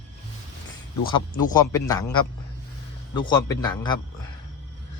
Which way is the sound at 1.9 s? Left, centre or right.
Centre.